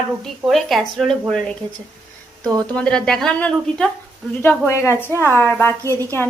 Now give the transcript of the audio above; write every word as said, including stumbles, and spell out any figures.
রুটি করে ক্যাসরোলে ভরে রেখেছে। তো তোমাদের আর দেখালাম না রুটিটা, রুটিটা হয়ে গেছে। আর বাকি এদিকে আমি।